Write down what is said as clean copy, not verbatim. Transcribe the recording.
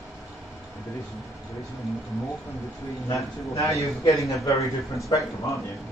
There is a morphing between the two of Now you're getting a very different spectrum, aren't you?